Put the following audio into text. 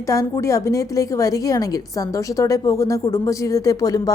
താൻ കൂടി അഭിനയത്തിലേക്ക് വരികയാണെങ്കിൽ സന്തോഷത്തോടെ പോകുന്ന കുടുംബജീവിതത്തെ പോലും.